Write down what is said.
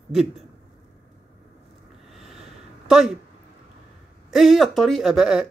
جدا. طيب إيه هي الطريقة بقى؟